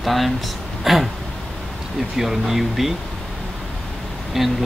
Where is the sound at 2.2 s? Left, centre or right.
Centre.